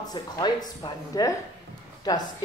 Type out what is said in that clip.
Kreuzbande, das